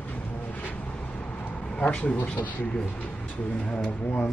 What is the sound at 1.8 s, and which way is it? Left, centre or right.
Speech, left.